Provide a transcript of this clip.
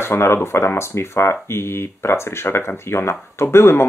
Narodów Adama Smitha i prace Richarda Cantillona. To były